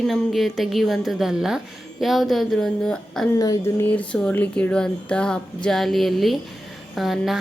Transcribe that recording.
ನಮಗೆ ತೆಗೆಯುವಂಥದ್ದಲ್ಲ, ಯಾವುದಾದ್ರೂ ಒಂದು ಅನ್ನ ಇದು ನೀರು ಸೋರಲಿಕ್ಕೆ ಇಡುವಂತಹ ಜಾಲಿಯಲ್ಲಿ ಅನ್ನ.